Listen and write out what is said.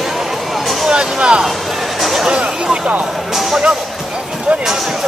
흥분하지 마. 이기고 있다.